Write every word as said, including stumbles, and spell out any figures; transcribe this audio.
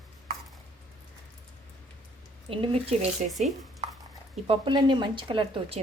ఎండుమిర్చి వేసేసి ఈ పప్పులన్నీ మంచి కలర్తో వచ్చే.